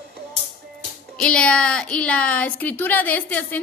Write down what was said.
Y la escritura de este acento.